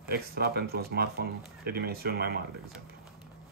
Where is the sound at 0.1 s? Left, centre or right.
Right.